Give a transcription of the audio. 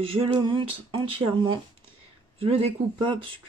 Je le monte entièrement. Je le découpe pas parce que